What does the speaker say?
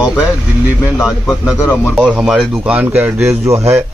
Shop है दिल्ली में लाजपत नगर अमर, और हमारी दुकान का एड्रेस जो है।